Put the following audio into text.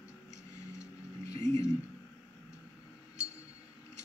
And Fagin.